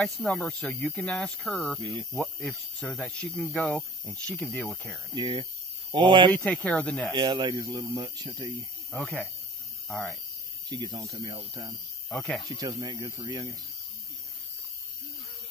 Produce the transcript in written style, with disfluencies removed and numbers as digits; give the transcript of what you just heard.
Wife's number so you can ask her what if so that she can go and she can deal with Karen. Yeah. While we take care of the nest. Yeah, that lady's a little much, I tell you. Okay. All right. She gets on to me all the time. Okay. She tells me I ain't good for youngins.